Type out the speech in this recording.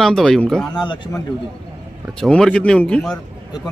नाम था भाई उनका? नाना लक्ष्मण देवदे. अच्छा, उम्र कितनी उनकी? उम्र.